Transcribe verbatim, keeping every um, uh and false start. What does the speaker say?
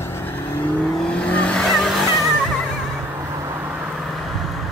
(no speech)